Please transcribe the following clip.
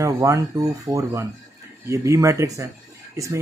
1 2 4 1, ये B matrix है। इसमें।